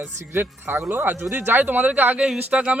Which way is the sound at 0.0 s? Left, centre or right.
Right.